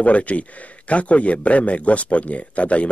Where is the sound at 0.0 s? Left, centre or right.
Left.